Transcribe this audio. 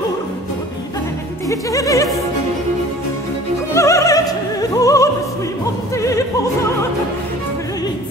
Viventi celesti, querce dove sui monti posate.